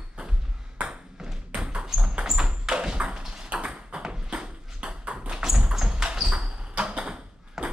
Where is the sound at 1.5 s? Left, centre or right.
Right.